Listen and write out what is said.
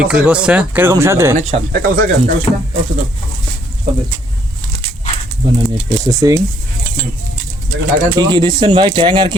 বিক্রি করছে। কিরকম স্বাদ রে? অনেক স্বাদ। বানানোর প্রসেসিং। কি কি দিচ্ছেন ভাই? ট্যাং আর কি?